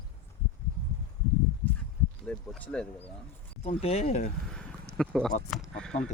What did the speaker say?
లేదు, బొచ్చలేదు కదా. వస్తుంటే వస్తుంటే.